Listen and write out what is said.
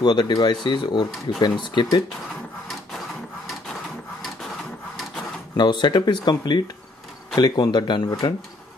To other devices, or you can skip it. Now setup is complete. Click on the done button.